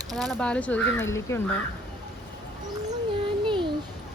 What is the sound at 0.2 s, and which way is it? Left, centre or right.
Speech, centre.